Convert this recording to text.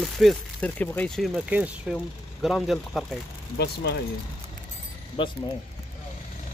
ال pièces سير كي بغيتي، ما كاينش فيهم غرام ديال التقرقيب. بصمة هي بصمة.